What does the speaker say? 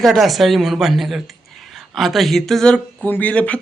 का ढासाळी म्हणून भांडणं करते. आता हिथं जर कुंबीला.